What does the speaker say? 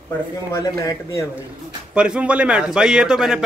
Perfume वाले mat भी है भाई। परफ्यूम वाले मैट भाई, ये तो मैंने।